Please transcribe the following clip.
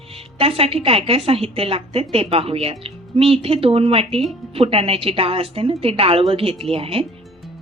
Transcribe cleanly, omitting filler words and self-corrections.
त्यासाठी काय काय साहित्य लागते ते पाहूयात. मी इथे 2 वाटी फुटाण्याची डाळ असते ना, ते डाळवं घेतली आहे.